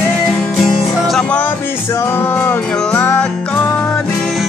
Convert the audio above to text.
Sapa bisa ngelakoni?